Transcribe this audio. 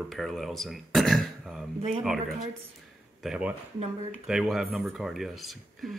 Parallels and They have number cards? They have what? Numbered. They will have number card, yes.